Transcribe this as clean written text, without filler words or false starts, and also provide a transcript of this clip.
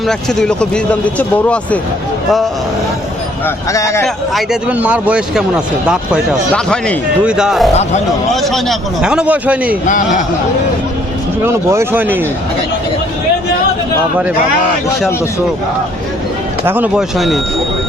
রাখছে 2,20,000 দাম দিচ্ছে। বড় আছে। আইডিয়া দিবেন, মার বয়স কেমন আছে? দাঁত কয়টা আছে? দাঁত হয়নি। দুই দাঁত। দাঁত হয়নি, বয়স হয়নি এখনো। এখনো বয়স হয়নি? না না। এখনো বয়স হয়নি। বাবারে বাবা, বিশাল দর্শক, এখনো বয়স হয়নি।